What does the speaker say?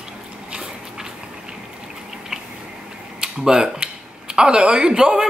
But I was like, oh, you drove in?